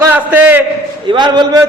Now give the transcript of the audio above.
আসতে। এবার বলবে।